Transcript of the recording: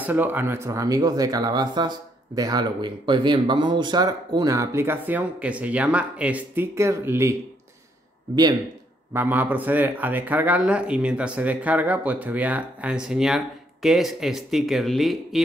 A nuestros amigos de calabazas de Halloween. Pues bien, vamos a usar una aplicación que se llama Stickerly. Bien, vamos a proceder a descargarla y mientras se descarga, pues te voy a enseñar qué es Stickerly y